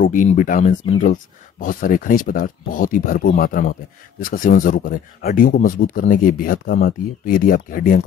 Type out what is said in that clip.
Protein, vitamin, minerals, बहुत सारे खनिज पदार्थ बहुत ही भरपूर मात्रा में होते हैं, तो इसका सेवन जरूर करें। हड्डियों को मजबूत करने के बेहद काम आती है। तो यदि आपकी हड्डियां